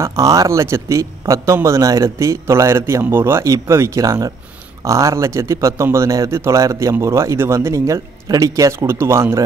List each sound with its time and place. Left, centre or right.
0.0 s a man's voice: right